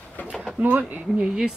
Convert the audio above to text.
Но не, есть.